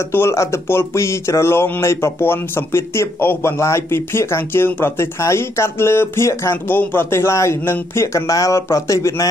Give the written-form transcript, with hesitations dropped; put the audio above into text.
ទទួលឥទ្ធិពលពីជ្រលងនៃប្រព័ន្ធសម្ពាធទាបអូសបន្លាយពីភាគខាងជើងប្រទេសថៃកាត់លើភាគខាងត្បូងប្រទេសឡាវនិងភាគកណ្ដាលប្រទេសវៀតណាម។